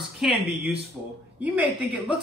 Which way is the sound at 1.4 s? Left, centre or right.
Centre.